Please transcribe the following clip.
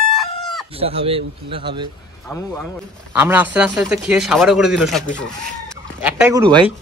খাবে, উকিলটা খাবে। আমরা আস্তে আস্তে আস্তে খেয়ে সাবারও করে দিল সবকিছু। একটাই গরু ভাই।